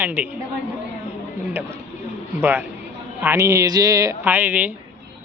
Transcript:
अंडी डबल. बरं, आणि हे जे आहे ते?